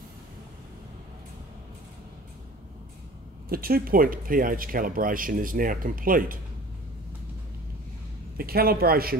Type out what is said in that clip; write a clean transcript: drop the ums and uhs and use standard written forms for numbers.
The 2-point pH calibration is now complete. The calibration